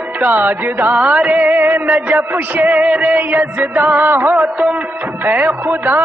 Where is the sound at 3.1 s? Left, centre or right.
Right.